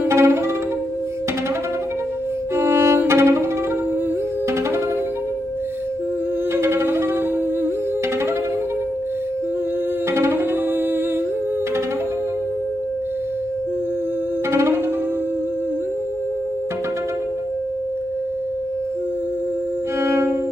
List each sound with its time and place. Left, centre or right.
0.0 s music: right
2.5 s music: right
6.5 s music: right
10.1 s tabla: right
20.0 s violin: right